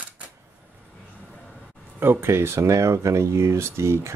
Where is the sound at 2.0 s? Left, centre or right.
Right.